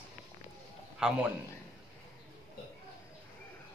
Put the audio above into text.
Hamon.